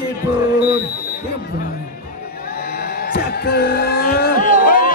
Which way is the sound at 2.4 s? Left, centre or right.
Left.